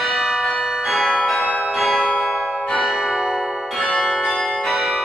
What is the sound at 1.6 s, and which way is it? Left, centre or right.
Bell, centre.